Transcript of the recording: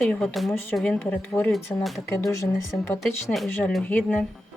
Його, тому що він перетворюється на таке дуже несимпатичне і жалюгідне.